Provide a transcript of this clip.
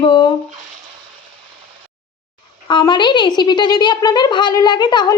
আমার এই রেসিপিটা যদি আপনাদের ভালো লাগে তাহলে